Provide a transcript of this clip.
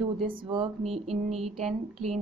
Do this work in neat and clean.